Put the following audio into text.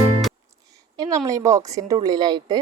ഇനി നമ്മൾ ഈ ബോക്സിന്റെ ഉള്ളിലായിട്ട്